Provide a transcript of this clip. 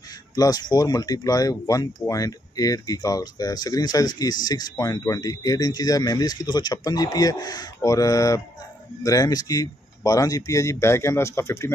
Plus 4 multiply 1.8 gigahertz का है। Screen size इसकी 6.28 इंचज़ है। मेमोरी इसकी 256 GB है और रैम इसकी 12 GB है जी। बैक कैमरा इसका 50।